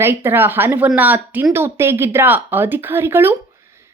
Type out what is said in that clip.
ರೈತರ ಹಣವನ್ನ ತಿಂದು ತೇಗಿದ್ರ ಅಧಿಕಾರಿಗಳು.